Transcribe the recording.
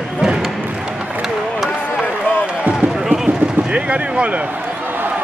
Jäger die Rolle.